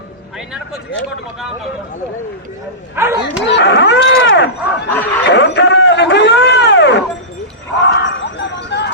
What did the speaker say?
కేకలు, విజయం!